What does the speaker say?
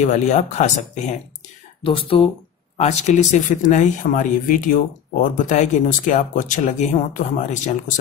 वाली आप खा सकते हैं। दोस्तों आज के लिए सिर्फ इतना ही। हमारी ये वीडियो और बताए गए नुस्खे आपको अच्छे लगे हों तो हमारे चैनल को।